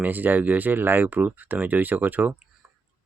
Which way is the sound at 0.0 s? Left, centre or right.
Right.